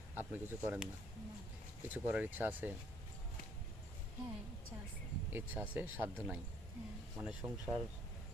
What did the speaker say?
আপনি কিছু করেন না? না। কিছু করার ইচ্ছা আছে? হ্যাঁ, ইচ্ছা আছে। ইচ্ছা আছে, সাধ্য নাই। হ্যাঁ। মানে সংসার।